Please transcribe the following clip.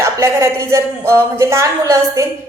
आपल्या घरातील जर म्हणजे लहान मुलं असतील.